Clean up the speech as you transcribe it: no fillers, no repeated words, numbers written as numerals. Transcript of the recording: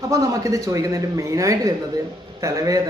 അപ്പോൾ നമുക്കിത് ചോദിക്കുന്നതിൻ്റെ മെയിനായിട്ട് വരുന്നത് തലവേദന.